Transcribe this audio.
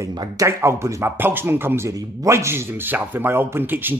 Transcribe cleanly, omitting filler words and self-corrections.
My gate opens, my postman comes in, he wedges himself in my open kitchen.